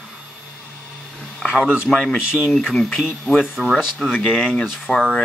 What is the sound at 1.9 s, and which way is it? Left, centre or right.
Speech, centre.